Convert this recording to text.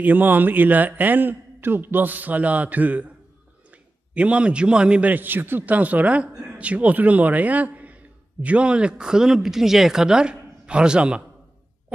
İmam ile en tukdas salatü. İmam Cuma minbere çıktıktan sonra çıkıp oturdum oraya. Cuma namazı kılınıp bitirinceye kadar farz ama.